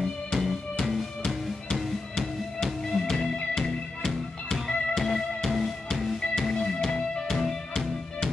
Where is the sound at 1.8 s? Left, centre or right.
Centre.